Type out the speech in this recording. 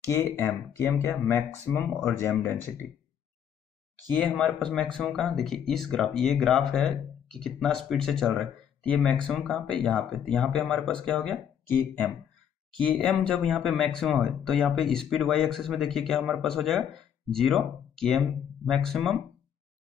KM, KM क्या है, maximum और जैम डेंसिटी। के हमारे पास मैक्सिमम कहाँ, देखिए इस ग्राफ, ये ग्राफ है कि कितना स्पीड से चल रहा है, तो ये मैक्सिमम कहाँ पे, यहाँ पे, तो यहाँ पे हमारे पास क्या हो गया KM। KM जब यहाँ पे मैक्सिमम है तो यहाँ पे speed Y axis में देखिए क्या हमारे पास हो जाएगा 0, KM maximum.